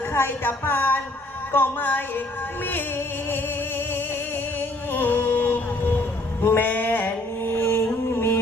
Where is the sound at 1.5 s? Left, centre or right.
Left.